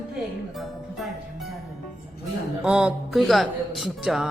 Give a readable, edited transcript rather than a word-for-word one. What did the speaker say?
그러니까 진짜.